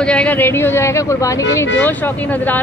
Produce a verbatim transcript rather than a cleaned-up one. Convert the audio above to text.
हो जाएगा, रेडी हो जाएगा कुर्बानी के लिए। जो शौकीन हज़रात।